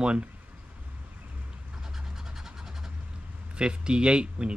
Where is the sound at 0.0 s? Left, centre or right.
Right.